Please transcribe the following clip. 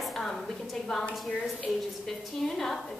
We can take volunteers ages 15 and up.